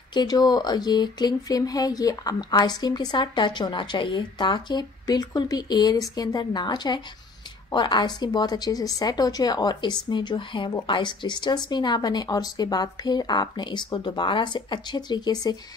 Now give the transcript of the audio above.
कि जो ये क्लिंग फिल्म है ये आइसक्रीम के साथ टच होना चाहिए ताकि बिल्कुल भी एयर इसके अंदर ना जाए और आइसक्रीम बहुत अच्छे से सेट हो जाए और इसमें जो है वो आइस क्रिस्टल्स भी ना बने। और उसके बाद फिर आपने इसको दोबारा से अच्छे तरीके से